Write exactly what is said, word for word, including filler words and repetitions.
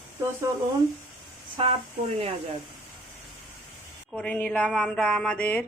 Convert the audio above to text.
তো চলুন সার্ভ করে নেওয়া যাক। করে নিলাম আমরা আমাদের।